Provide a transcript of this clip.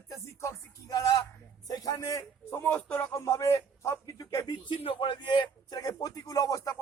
শিক্ষক শিক্ষিকারা সেখানে সমস্ত রকম ভাবে সবকিছুকে বিচ্ছিন্ন করে দিয়ে সেটাকে প্রতিকূল অবস্থা।